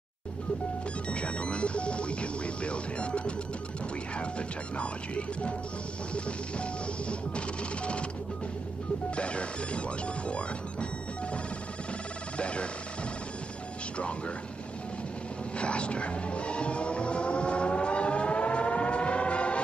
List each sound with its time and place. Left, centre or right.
1.1 s speech: left
9.1 s speech: left
12.4 s speech: left
15.5 s vehicle: left